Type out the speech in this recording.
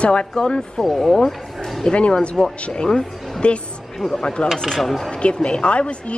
So I've gone for, if anyone's watching, this, I haven't got my glasses on, forgive me. I was